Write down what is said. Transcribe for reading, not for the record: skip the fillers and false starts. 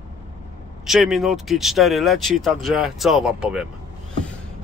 3 minutki, 4 leci, także co wam powiem.